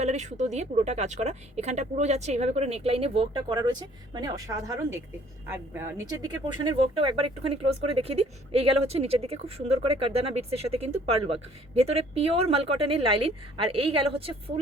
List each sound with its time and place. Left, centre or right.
0.0 s speech: right; by 6.1 s centre
6.5 s speech: right